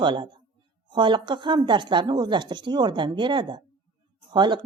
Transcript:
Oladi. Xoliqqa ham darslarni o'zlashtirishda yordam beradi. Xoliq.